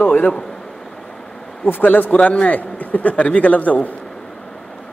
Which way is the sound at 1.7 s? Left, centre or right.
Left.